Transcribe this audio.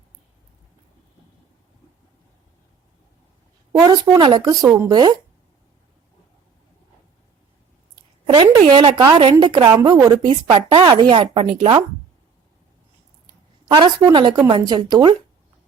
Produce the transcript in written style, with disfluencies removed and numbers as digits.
1 spoon அளவுக்கு சோம்பு, 2 ஏலக்காய், 2 கிராம்பு, 1 பீஸ் பட்டை அதையும் ஆட் பண்ணிக்கலாம். அரை ஸ்பூன் அளவுக்கு மஞ்சள் தூள்.